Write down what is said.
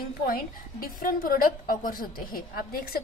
Point different product occurs होते हैं। आप देख सकते।